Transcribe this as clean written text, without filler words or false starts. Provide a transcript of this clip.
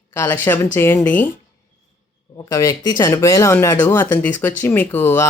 కాలక్షేపం చేయండి. ఒక వ్యక్తి చనిపోయేలా ఉన్నాడు, అతను తీసుకొచ్చి మీకు.